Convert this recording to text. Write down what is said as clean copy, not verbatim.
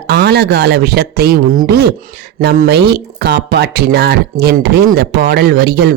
ஆலகால விஷத்தை உண்டு நம்மை காப்பாற்றினார் என்று இந்த பாடல் வரிகள்.